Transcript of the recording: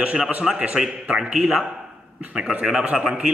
Yo soy una persona que soy tranquila, me considero una persona tranquila.